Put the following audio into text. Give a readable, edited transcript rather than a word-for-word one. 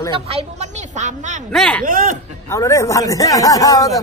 กับไผบุมันมีสามนาง แน่ เอาเลยเด้บัดนี้